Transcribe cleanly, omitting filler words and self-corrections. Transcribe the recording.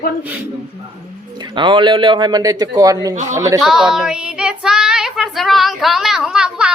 เอาเร็วๆ ให้มันได้จักกลอนหนึ่ง ให้มันได้สักกลอนหนึ่ง All the time for the wrong ของแม่ของมา